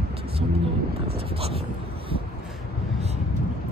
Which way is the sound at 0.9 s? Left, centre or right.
Right.